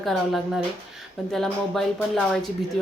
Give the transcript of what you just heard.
करावं लागणार आहे. पण त्याला मोबाईल पण लावायची भीती.